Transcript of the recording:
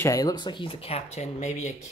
It looks like he's the captain, maybe a